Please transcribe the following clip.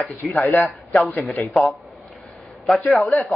值主體咧優勝嘅地方。嗱，最後咧。